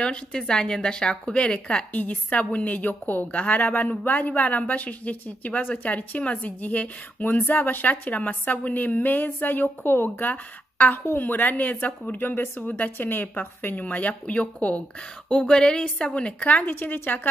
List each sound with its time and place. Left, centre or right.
0.3 s a woman's voice: centre
1.9 s a woman's voice: left
10.2 s a woman's voice: left
12.2 s speech: left
12.5 s speech: left
12.9 s speech: left
15.3 s a woman's voice: centre; by 17.3 s left